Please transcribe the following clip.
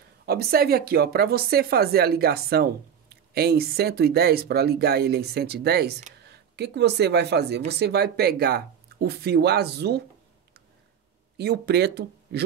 Observe aqui, ó, para você fazer a ligação em 110, para ligar ele em 110, o que que você vai fazer? Você vai pegar o fio azul e o preto